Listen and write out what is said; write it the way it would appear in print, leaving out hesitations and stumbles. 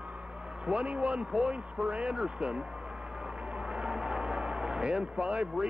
21 points for Anderson. And 5 rebounds.